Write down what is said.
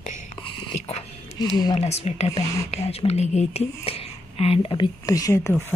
देखो ये वाला स्वेटर पहन के आज मैं ले गई थी। एंड अभी बजे दोपहर।